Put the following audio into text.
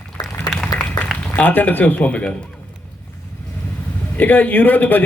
ఆచంట శివస్వామి గారు. ఇక ఈరోజు భజన.